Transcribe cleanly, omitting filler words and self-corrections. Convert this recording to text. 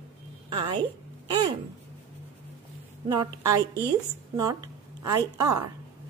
I am. Not I is, not I are.